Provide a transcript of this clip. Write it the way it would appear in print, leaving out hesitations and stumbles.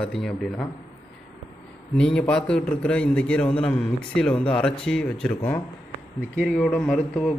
பார்த்தீங்க அப்படின்னா நீங்கள் பார்த்துக்கிட்டு இருக்கிற இந்த கீரை வந்து நம்ம மிக்சியில் வந்து அரைச்சி வச்சுருக்கோம். இந்த கீரையோட மருத்துவ